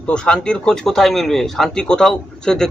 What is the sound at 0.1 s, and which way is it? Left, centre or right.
Speech, centre.